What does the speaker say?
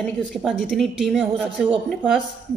यानी कि उसके पास जितनी टीमें हो सबसे वो अपने पास।